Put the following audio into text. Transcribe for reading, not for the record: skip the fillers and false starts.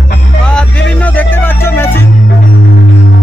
আর বিভিন্ন দেখতে পাচ্ছ মেশিন।